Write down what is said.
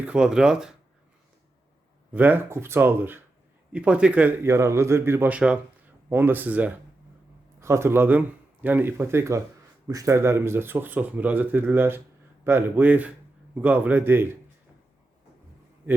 Kvadrat və kupçalıdır. İpoteka yararlıdır birbaşa. Onu da sizə xatırladım. Yəni ipoteka müştərilərimizə çox-çox müraciət edirlər. Bəli, bu ev müqavilə deyil.